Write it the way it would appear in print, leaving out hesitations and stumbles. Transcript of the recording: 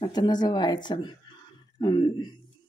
Это называется.